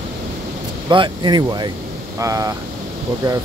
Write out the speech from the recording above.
But anyway, we'll go